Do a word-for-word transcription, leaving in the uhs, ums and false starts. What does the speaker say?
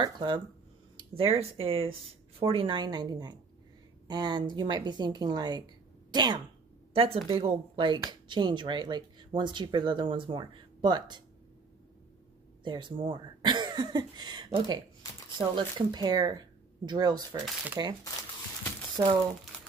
Art Club, theirs is forty-nine ninety-nine. And you might be thinking like, damn, that's a big old like change, right? Like one's cheaper, the other one's more. But there's more. Okay, so let's compare drills first, okay? So